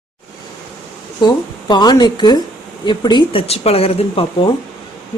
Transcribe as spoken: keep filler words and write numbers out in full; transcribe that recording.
இப்போது பானுக்கு எப்படி தச்சு பழகிறதுன்னு பார்ப்போம்.